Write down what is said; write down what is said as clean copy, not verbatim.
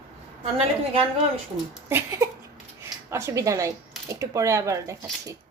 আর নাহলে তুমি গান গাও, আমি শুনি। অসুবিধা নাই, একটু পরে আবার দেখাচ্ছি।